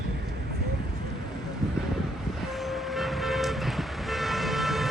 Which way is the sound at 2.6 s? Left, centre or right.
Centre.